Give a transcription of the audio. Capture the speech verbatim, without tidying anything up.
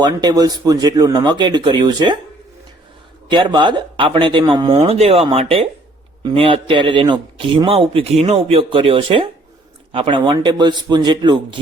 One table spoon જેટલું નમક add કર્યું છે. ત્યારબાદ આપણે તેમાં મોણ દેવા માટે મેં અત્યારે તેનો ઘીમાં ઘીનો ઉપયોગ કર્યો છે. આપણે one table spoon જેટલું.